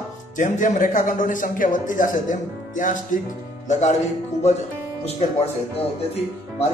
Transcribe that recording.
જેમ જેમ રેખાખંડોની સંખ્યા વધતી જશે તેમ ત્યાં સ્ટીક લગાડવી ખૂબ જ મુશ્કેલ પડશે. તો તેથી મારી